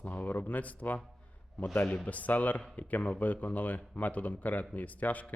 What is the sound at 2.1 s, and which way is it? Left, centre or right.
Speech, left.